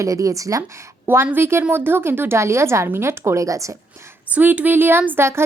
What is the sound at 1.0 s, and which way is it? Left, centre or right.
A woman's voice, right.